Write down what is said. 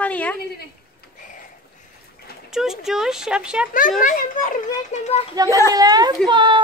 Kali ya. Cus cus, siap siap cus. Jangan dilempar.